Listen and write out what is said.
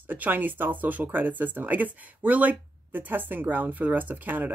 A Chinese style social credit system. I guess we're like the testing ground for the rest of Canada.